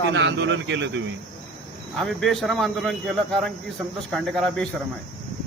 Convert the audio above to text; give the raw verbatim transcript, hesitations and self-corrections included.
आंदोलन केलं तुम्ही? आम्ही बेशरम आंदोलन केलं, कारण की संतोष खांडेकर हा बेशरम आहे.